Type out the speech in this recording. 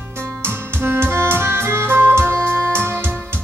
(no speech)